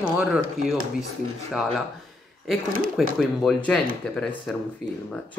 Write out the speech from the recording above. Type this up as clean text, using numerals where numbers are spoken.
Horror che io ho visto in sala e comunque coinvolgente per essere un film.